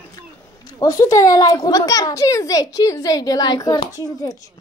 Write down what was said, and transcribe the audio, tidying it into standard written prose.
100 de like-uri. Măcar 50, 50 de like-uri. Măcar 50.